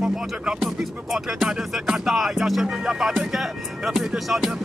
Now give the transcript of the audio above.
Mon Dieu, grave to peace, pour contrer de ces kata, ya chez nous, y'a pas de guerre. Et puis des champs de.